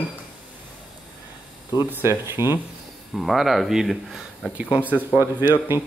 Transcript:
Tudo certinho, maravilha. Aqui, como vocês podem ver, tem